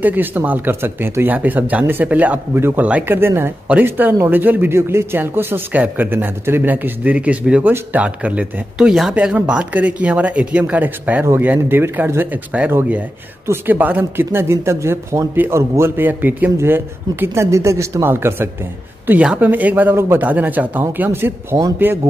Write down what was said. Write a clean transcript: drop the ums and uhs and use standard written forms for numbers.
तक इस्तेमाल कर सकते हैं। तो यहाँ पे सब जानने से पहले आपको वीडियो को लाइक कर देना है और इस तरह नॉलेजेबल वीडियो के लिए चैनल को सब्सक्राइब कर देना है। तो चलिए बिना किसी देरी के इस वीडियो को स्टार्ट कर लेते हैं। तो यहाँ पे अगर हम बात करें कि हमारा ATM card expire हो गया, यानी डेबिट कार्ड जो है एक्सपायर हो गया है, तो उसके बाद हम कितना दिन तक जो है फोन पे और गूगल पे या पेटीएम जो है हम कितना दिन तक इस्तेमाल कर सकते हैं। तो यहाँ पे मैं एक बात आप लोग बता देना चाहता हूँ कि हम सिर्फ फोन पे,